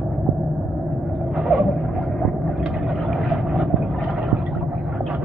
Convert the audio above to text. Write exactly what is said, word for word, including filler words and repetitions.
(no speech)